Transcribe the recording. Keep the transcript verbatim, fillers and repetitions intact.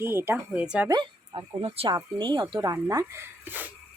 এটা হয়ে যাবে, আর কোনো চাপ নেই অত রান্নার।